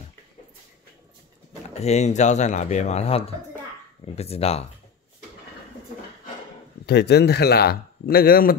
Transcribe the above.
而且你知道在哪边吗？他不知道。你不知道？不知道。对，真的啦，那个那么。